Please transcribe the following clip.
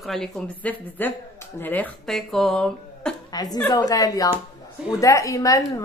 شكرا لكم بزاف بزاف، الله يخطيكم. عزيزه وغاليه ودائما.